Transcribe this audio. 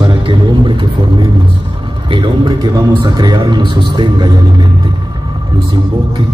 Para que el hombre que formemos, el hombre que vamos a crear nos sostenga y alimente, nos invoque.